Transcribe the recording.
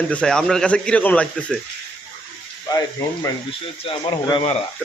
জানতে চাই আপনার কাছে কিরকম লাগতেছে? ভাই, don't mind, বিষয় হচ্ছে আমার হোগা মারা।